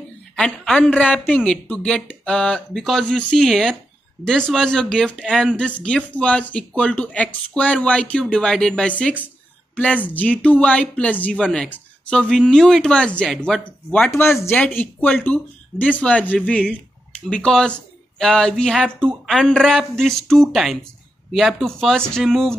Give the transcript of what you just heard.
And unwrapping it to get, because you see here, this was your gift and this gift was equal to x square y cube divided by 6 plus g2y plus g1x. So we knew it was z. What was z equal to? This was revealed because we have to unwrap this two times. We have to first remove